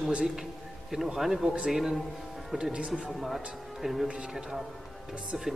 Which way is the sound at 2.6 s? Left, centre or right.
Centre.